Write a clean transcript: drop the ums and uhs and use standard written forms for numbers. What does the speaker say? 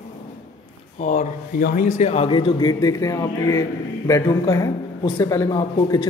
और यहीं से आगे जो गेट देख रहे हैं आप, ये बेडरूम का है। उससे पहले मैं आपको किचन।